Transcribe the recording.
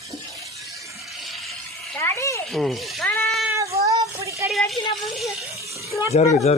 Daddy, మన ఇప్పుడు ఇక్కడికి వచ్చినప్పుడు జరుగు జరుగు.